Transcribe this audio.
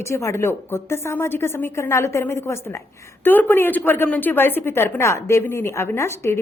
విజయవాడలో కొత్త సామాజిక సమీకరణాలు తెరమీదకు వస్తున్నాయి. తూర్పు నియోజకవర్గం నుంచి వైసీపీ తరపున దేవినేని అవినాష్, టీడీపీ.